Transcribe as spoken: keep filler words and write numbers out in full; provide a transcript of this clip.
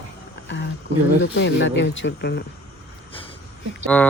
குழந்தைக்கும் எல்லாத்தையும் வச்சு விட்டுறணும். ஆ.